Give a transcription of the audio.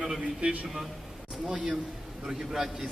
Війтишина. Моїм, дорогі браті.